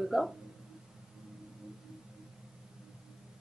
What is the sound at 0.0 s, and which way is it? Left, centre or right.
Speech, centre.